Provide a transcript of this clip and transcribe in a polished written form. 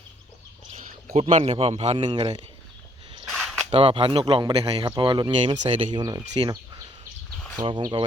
ขุดมันให้พร้อมพานหนึ่งก็ได้ แต่ว่าพานยกล่องบ่ได้ให้ครับเพราะว่ารถใหญ่มันใส่ได้อยู่เนาะ FC เนาะ เพราะว่าผมก็